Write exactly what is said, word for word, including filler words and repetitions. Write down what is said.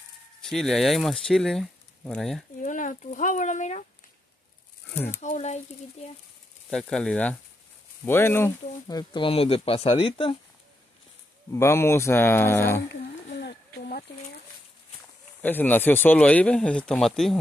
Chile, allá hay más chile, ¿eh? Por allá. Y una tu jaula, mira. Una jaula ahí chiquitita. Esta calidad. Bueno, esto vamos de pasadita. Vamos a... Tomate, mira. Ese nació solo ahí, ¿ves? Ese tomatijo.